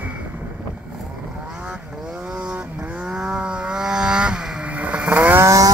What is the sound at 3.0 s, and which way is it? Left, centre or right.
Vehicle, centre.